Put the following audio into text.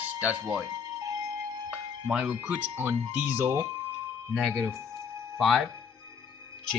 That's why. My recruits on Diesel, -5.